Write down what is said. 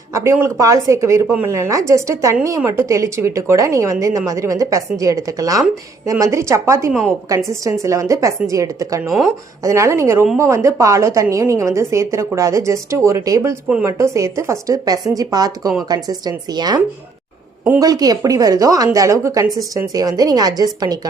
அப்படியே உங்களுக்கு பால் சேர்க்க விருப்பம் இல்லைன்னா ஜஸ்ட்டு தண்ணியை மட்டும் தெளித்து விட்டு கூட நீங்கள் வந்து இந்த மாதிரி வந்து பிசைஞ்சு எடுத்துக்கலாம். இந்த மாதிரி சப்பாத்தி மாவு கன்சிஸ்டன்சியில் வந்து பிசைஞ்சு எடுத்துக்கணும். அதனால நீங்கள் ரொம்ப வந்து பாலோ தண்ணியோ நீங்கள் வந்து சேர்த்துடக்கூடாது. ஜஸ்ட்டு ஒரு டேபிள் ஸ்பூன் மட்டும் சேர்த்து ஃபஸ்ட்டு பிசைஞ்சு பார்த்துக்கோங்க கன்சிஸ்டன்சியை. உங்களுக்கு எப்படி வருதோ அந்த அளவுக்கு கன்சிஸ்டன்சியை வந்து நீங்கள் அட்ஜஸ்ட் பண்ணிக்கணும்.